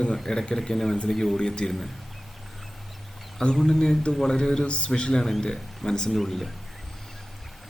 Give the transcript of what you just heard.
ഇടയ്ക്കിടയ്ക്ക് എന്റെ മനസ്സിലേക്ക് ഓടിയെത്തിയിരുന്നത്. അതുകൊണ്ട് തന്നെ ഇത് വളരെ ഒരു സ്പെഷ്യലാണ് എന്റെ മനസ്സിന്റെ ഉള്ളിൽ.